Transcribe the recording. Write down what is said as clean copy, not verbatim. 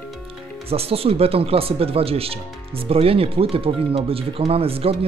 Zastosuj beton klasy B20. Zbrojenie płyty powinno być wykonane zgodnie